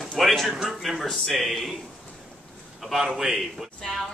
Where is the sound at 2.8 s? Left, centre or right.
Centre.